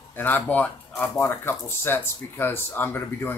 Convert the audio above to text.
And I bought a couple sets because I'm going to be doing